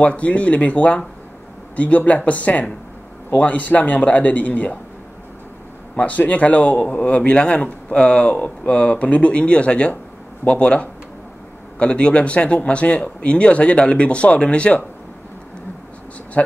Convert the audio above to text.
Mewakili lebih kurang 13% orang Islam yang berada di India. Maksudnya kalau bilangan penduduk India saja berapa dah? Kalau 13% tu maksudnya India saja dah lebih besar daripada Malaysia.